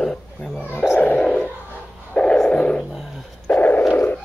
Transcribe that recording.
Grandma Webster. This little.